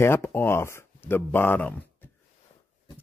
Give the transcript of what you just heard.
Tap off the bottom.